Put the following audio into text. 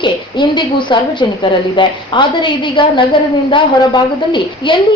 ಇಂದಿಗೂ ಸಾರ್ವಜನಿಕರಲ್ಲಿದೆ. ಆದರೆ ಇದೀಗ ನಗರದಿಂದ ಹೊರಭಾಗದಲ್ಲಿ ಎಲ್ಲಿ